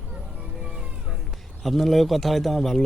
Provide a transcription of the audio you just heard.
আপনার লগে কথা হয়তো আমার ভালো।